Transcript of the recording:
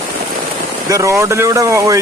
ഇത് റോഡിലൂടെ.